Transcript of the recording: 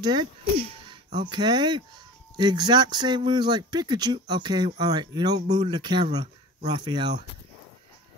Did. Okay. Exact same moves like Pikachu. Okay, alright. You don't move the camera, Raphael.